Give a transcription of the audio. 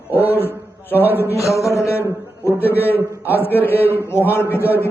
ও সহযোগী সংগঠনের উদ্যোগে আজকের এই মহান বিজয়।